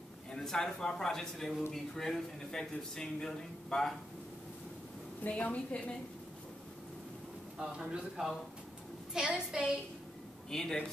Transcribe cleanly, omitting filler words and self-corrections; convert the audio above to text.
And the title for our project today will be Creative and Effective Team Building by Naomi Pittman, Hamza Zakawa, Taylor Spade, Ian Davis.